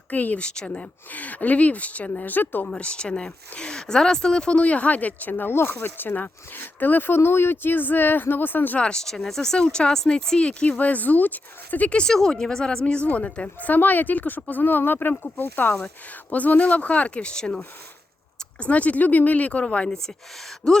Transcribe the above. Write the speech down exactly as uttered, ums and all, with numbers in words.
Київщини, Львівщини, Житомирщини. Зараз телефонує Гадяччина, Лохвиччина, телефонують із е, Новосанжарщини. Це все учасниці, які везуть. Це тільки сьогодні ви зараз мені дзвоните. Сама я тільки що позвонила в напрямку Полтави, позвонила в Харківщину. Значить, любі милі коровайниці. Дуже